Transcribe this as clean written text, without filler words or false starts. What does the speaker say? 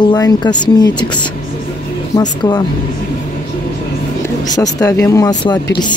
Line Cosmetics, Москва. В составе масло апельсина.